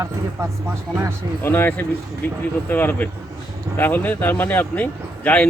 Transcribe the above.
4 থেকে 5 মাস অনায়াসে অনায়াসে বিক্রি করতে পারবে। তাহলে তার মানে আপনি যা।